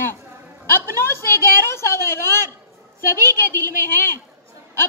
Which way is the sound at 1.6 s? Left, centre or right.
Left.